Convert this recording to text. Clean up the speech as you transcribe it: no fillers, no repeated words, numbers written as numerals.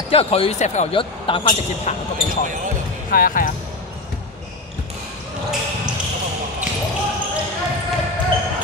因為佢射罰球如果彈翻直接行個比賽。係啊係啊。